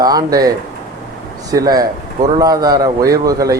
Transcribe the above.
ஆண்டு சில பொருளாதார உயர்வுகளை.